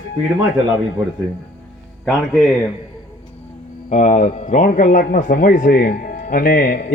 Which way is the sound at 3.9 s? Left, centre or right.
Left.